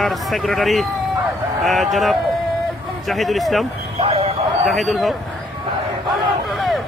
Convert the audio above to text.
Secretary জনাব জাহিদুল ইসলাম, জাহিদুল হক।